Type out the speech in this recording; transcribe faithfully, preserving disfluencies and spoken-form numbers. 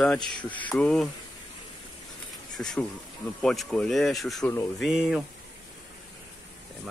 Chuchu. Chuchu não pode colher, chuchu novinho. Tem